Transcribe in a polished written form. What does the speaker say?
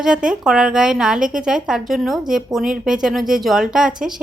যাতে কড়ার গায়ে না লেগে যায় তার জন্য যে পনির ভেজানো যে জলটা আছে।